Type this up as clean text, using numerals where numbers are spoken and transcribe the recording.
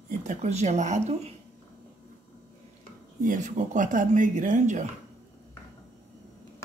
Ele tá congelado. E ele ficou cortado meio grande, ó.